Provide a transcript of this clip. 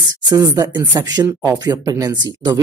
since the inception of your pregnancy. The